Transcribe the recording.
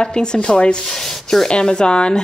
Collecting some toys through Amazon.